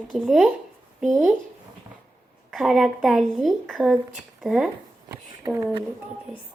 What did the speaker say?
İlgili bir karakterli kağıt çıktı. Şöyle de göstereyim.